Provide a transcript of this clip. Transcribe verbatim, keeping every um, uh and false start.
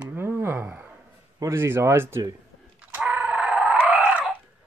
Ah, what does his eyes do?